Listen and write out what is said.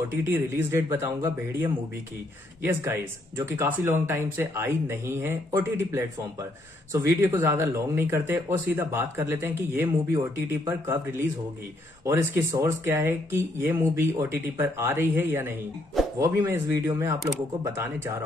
OTT release date बताऊंगा भेड़िया movie की। Yes guys, जो कि काफी लॉन्ग टाइम से आई नहीं है OTT platform पर। सो वीडियो को ज्यादा लॉन्ग नहीं करते और सीधा बात कर लेते हैं कि ये मूवी OTT पर कब रिलीज होगी और इसकी सोर्स क्या है कि ये मूवी OTT पर आ रही है या नहीं, वो भी मैं इस वीडियो में आप लोगों को बताने जा रहा हूँ।